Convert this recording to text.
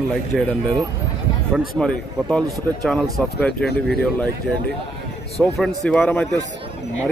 Like చేయడం లేదు friends. మరి కొత్త వాళ్ళు చూస్తుంటే ఛానల్ సబ్స్క్రైబ్ చేయండి, వీడియో లైక్ చేయండి. సో ఫ్రెండ్స్, ఈ వారం అయితే మరి.